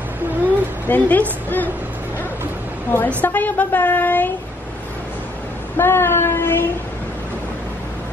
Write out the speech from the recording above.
Dentist? Oh, alis na kayo. Bye-bye. Bye!